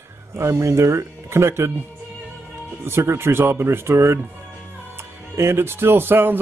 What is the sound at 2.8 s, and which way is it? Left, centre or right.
Speech, right.